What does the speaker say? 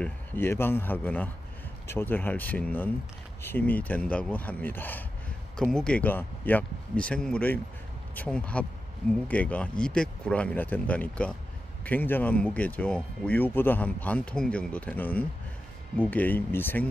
예방하거나 조절할 수 있는 힘이 된다고 합니다. 그 무게가 약 미생물의 총합 무게가 200g이나 된다니까 굉장한 무게죠. 우유보다 한 반통 정도 되는 무게의.